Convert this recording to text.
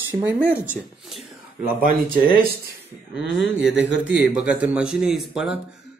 Și mai merge. La banii ce ești, e de hârtie, e băgat în mașină, e spălat.